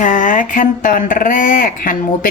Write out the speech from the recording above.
ขั้นตอนแรกหั่นหมูเป็น